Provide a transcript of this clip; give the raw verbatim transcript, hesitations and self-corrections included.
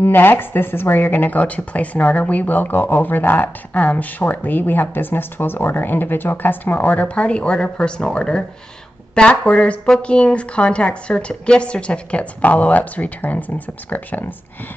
Next, this is where you're gonna go to place an order. We will go over that um, shortly. We have business tools order, individual customer order, party order, personal order, back orders, bookings, contacts, certi- gift certificates, follow-ups, returns, and subscriptions.